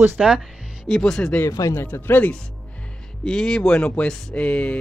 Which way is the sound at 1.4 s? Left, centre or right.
Left.